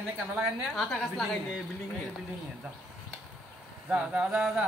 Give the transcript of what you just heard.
Camera lagai ne? Ata gas lagai ne, building ne. Building ne, ja. Ja, ja, ja, ja.